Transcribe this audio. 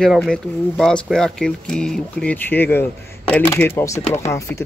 Geralmente o básico é aquele que o cliente chega, é ligeiro para você trocar uma fita.